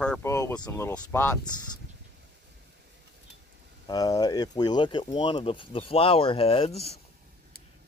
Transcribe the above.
Purple with some little spots. If we look at one of the flower heads,